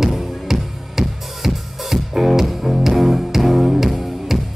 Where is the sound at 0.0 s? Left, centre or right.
Centre.